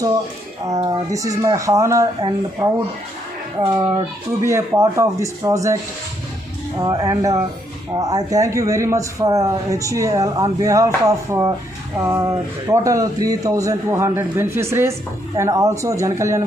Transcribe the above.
So this is my honor and proud to be a part of this project, and I thank you very much for HUL on behalf of total 3,200 beneficiaries and also Janakalyan.